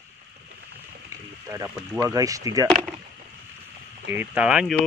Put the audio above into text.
Kita dapat 2 guys, 3. Kita lanjut.